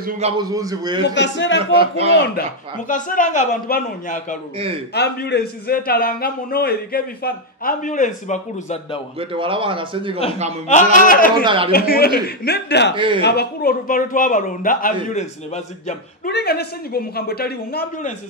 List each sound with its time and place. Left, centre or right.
0.4 s speech: centre
1.0 s a man's voice: left
1.6 s speech: centre
2.9 s a man's voice: left
9.2 s speech: centre
10.7 s a man's voice: left
11.4 s speech: centre
11.7 s a man's voice: left
12.9 s speech: centre
13.2 s a man's voice: left